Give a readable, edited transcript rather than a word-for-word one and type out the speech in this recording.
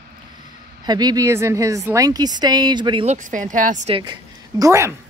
Habibi is in his lanky stage, but he looks fantastic. Grim!